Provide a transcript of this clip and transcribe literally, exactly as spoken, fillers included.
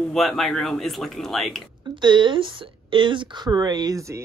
What my room is looking like. This is crazy.